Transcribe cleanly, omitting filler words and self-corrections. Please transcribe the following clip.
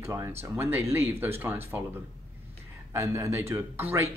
Clients, and when they leave, those clients follow them. And they do a great